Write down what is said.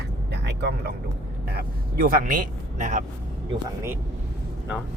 เดี๋ยวให้กล้องลองดูนะครับ อยู่ฝั่งนี้นะครับ อยู่ฝั่งนี้ เนาะ